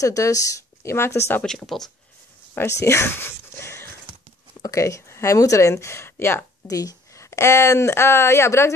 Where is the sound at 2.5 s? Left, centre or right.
Left.